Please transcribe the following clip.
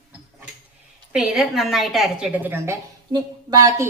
ഇപ്പം ഇത് നന്നായിട്ട് അരച്ചെടുത്തിട്ടുണ്ട്. ഇനി ബാക്കി